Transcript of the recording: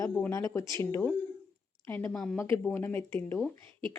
బోనాలకు వచ్చిండు. అండ్ మా అమ్మకి బోనం ఎత్తిండు. ఇక్కడ.